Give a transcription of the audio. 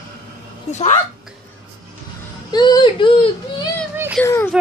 You fuck?